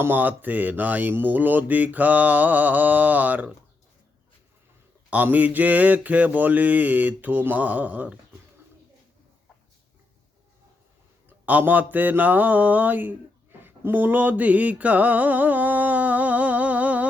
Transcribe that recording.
আমাতে নাই মূল অধিকার, আমি যে কেবলই তোমার। আমাতে নাই মূল অধিকার।